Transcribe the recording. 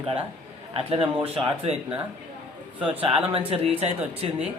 కాడ అట్లనే 3 షార్ట్స్ పెట్టిన. సో చాలా మంచి రీచ్ అయితే వచ్చింది.